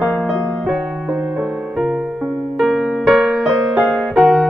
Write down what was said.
(no speech)